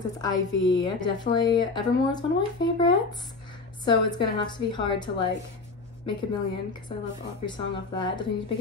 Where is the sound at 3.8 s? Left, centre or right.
Centre.